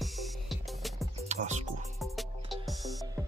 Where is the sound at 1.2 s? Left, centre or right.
Centre.